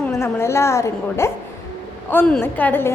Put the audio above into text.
അങ്ങനെ നമ്മളെല്ലാവരും കൂടെ ഒന്ന് കടൽ.